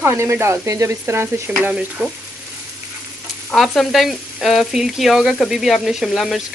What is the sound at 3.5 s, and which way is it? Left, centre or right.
Speech, centre.